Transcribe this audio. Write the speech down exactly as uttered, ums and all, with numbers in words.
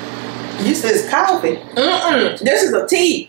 You said it's coffee. Mm-mm. This is a tea.